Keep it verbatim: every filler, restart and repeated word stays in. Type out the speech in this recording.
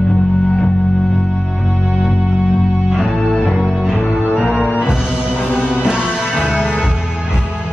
(no speech)